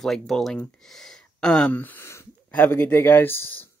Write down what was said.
Like bowling. Have a good day, guys.